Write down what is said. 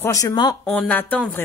Franchement, on attend vraiment.